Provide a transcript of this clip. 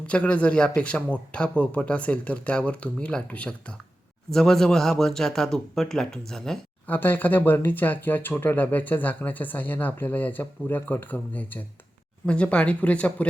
तुमच्याकडे जर यापेक्षा मोठा पोळपाट असेल तर त्यावर तुम्ही लाटू शकता. जवळजवळ हा बंच आता दुप्पट लाटून झाला आहे. आता एखाद्या बरणीच्या किंवा छोट्या डब्याच्या झाकणाच्या साह्यानं आपल्याला याच्या पुऱ्या कट करून घ्यायच्या आहेत. म्हणजे पाणीपुरीच्या पुऱ्या.